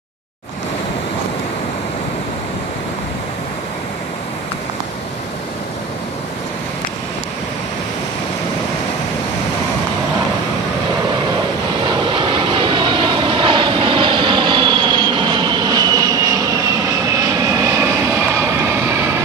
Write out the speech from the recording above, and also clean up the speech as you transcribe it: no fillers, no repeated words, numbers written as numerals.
(no speech)